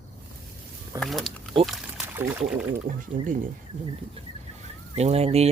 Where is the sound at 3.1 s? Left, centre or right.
Right.